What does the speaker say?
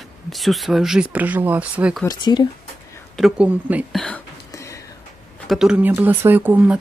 Всю свою жизнь прожила в своей квартире трехкомнатной, в которой у меня была своя комната.